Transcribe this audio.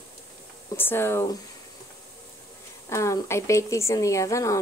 So I bake these in the oven on